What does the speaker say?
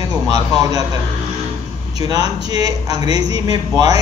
तो मारफा हो जाता है। चुनांचे अंग्रेज़ी में बॉय।